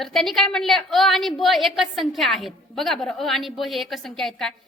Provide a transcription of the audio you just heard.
तर त्यांनी काय म्हणले? अ आणि ब एकच संख्या आहेत. बघा बरं, अ आणि ब हे एकच संख्या आहेत काय?